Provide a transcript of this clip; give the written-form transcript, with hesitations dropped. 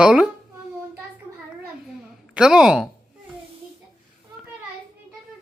তাহলে? আমার মনটা আজকে ভালো লাগছে না। কেন? আমাকে রাইস।